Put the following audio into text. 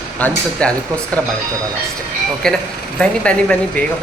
ಅನಿಸುತ್ತೆ. ಅದಕ್ಕೋಸ್ಕರ ಬಳೆ ತೊಡಲ್ಲ ಅಷ್ಟೇ. ಓಕೆನಾ? ಬನ್ನಿ ಬನ್ನಿ ಬನ್ನಿ ಬೇಗ.